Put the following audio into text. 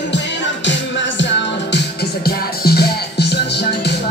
When I'm in my zone, 'cause I got that sunshine.